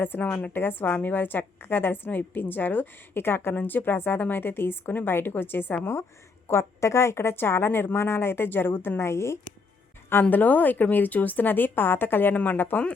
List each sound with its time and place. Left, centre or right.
0.2 s a woman's voice: left
0.5 s a woman's voice: left
5.8 s speech: left
6.5 s speech: left
10.1 s a woman's voice: left